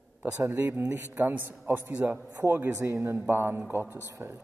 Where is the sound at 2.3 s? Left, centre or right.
Right.